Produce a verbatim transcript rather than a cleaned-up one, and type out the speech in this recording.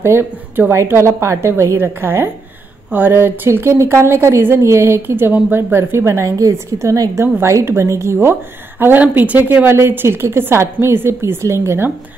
पे जो वाइट वाला पार्ट है वही रखा है। और छिलके निकालने का रीज़न ये है कि जब हम बर्फ़ी बनाएंगे इसकी तो ना एकदम वाइट बनेगी वो। अगर हम पीछे के वाले छिलके के साथ में इसे पीस लेंगे ना।